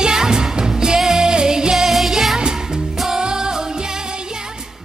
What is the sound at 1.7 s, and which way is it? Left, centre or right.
Music, centre.